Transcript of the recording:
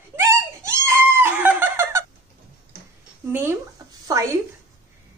Name 5.